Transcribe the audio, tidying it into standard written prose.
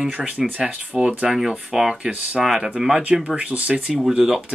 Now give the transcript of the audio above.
Interesting test for Daniel Farke's side. I'd imagine Bristol City would adopt